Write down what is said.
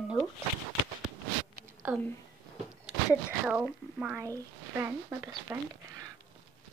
Note to tell my friend, my best friend.